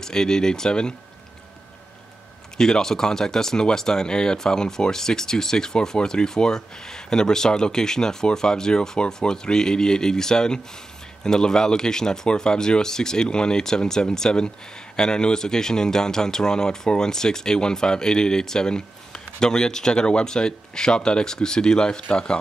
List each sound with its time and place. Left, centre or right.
0.0 s speech: centre
2.5 s speech: centre